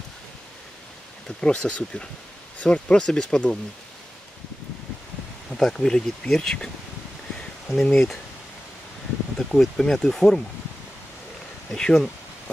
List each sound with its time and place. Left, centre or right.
1.4 s speech: centre
5.5 s speech: centre
7.8 s speech: centre
9.4 s speech: centre
11.7 s speech: centre